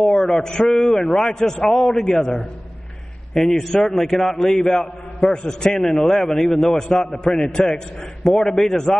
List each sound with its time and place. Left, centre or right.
0.0 s a man's voice: centre